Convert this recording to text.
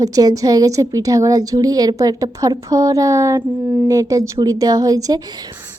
Change হয়ে গেছে পিঠা করার ঝুড়ি। এরপর একটা ফরফরা নেটের ঝুড়ি দেওয়া হয়েছে।